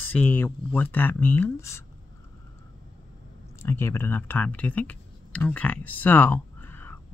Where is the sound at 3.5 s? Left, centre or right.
Centre.